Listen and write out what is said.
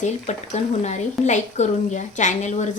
पटकन होणारे. लाईक करून घ्या चॅनलवर.